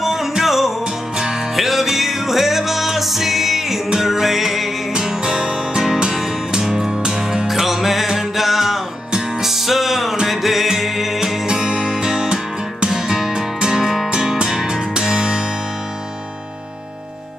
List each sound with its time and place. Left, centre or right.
0.0 s music: centre
0.8 s music: right
1.5 s music: centre
5.2 s music: right
6.1 s music: centre
6.9 s music: right
7.4 s music: centre
11.4 s music: right
14.1 s music: right